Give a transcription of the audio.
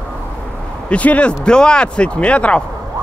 И через 20 метров.